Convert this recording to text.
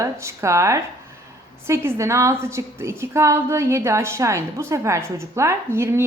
Çıkar. 8'den 6 çıktı, 2 kaldı. 7 aşağı indi. Bu sefer çocuklar 27.